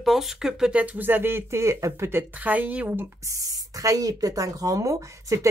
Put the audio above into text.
Pense que peut-être vous avez été peut-être trahi, ou trahi est peut-être un grand mot, c'est peut-être